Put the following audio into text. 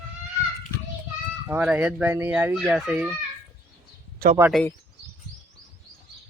અમારા હેતભાઈ ને આવી ગયા છે ચોપાટી.